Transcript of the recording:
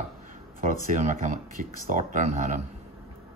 För att se om jag kan kickstarta den här.